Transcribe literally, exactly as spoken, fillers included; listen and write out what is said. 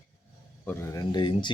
ஒரு ரெண்டு இன்ச்சு.